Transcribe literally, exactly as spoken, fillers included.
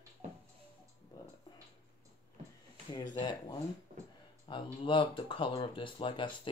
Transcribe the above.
But here's that one. I love the color of this. Like I stated.